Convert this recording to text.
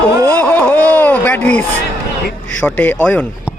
ও হো হো, bad miss. শটে অয়ন।